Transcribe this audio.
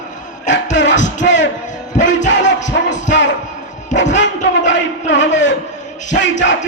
একটা রাষ্ট্র পরিচালক সংস্থার প্রধানতম দায়িত্ব হলো সেই জাতি।